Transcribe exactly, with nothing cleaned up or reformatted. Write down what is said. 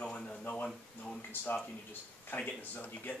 Going, uh, no one, no one can stop you, and you just kind of get in the zone. You get.